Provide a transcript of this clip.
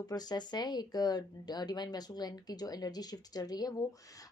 Process है, एक divine masculine की जो एनर्जी शिफ्ट चल रही है वो।